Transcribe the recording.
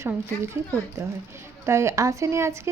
সমস্ত কিছুই করতে হয়। তাই আসেনি আজকে।